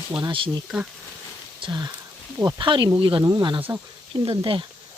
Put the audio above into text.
원하시니까. 자, 뭐 파리 모기가 너무 많아서 힘든데.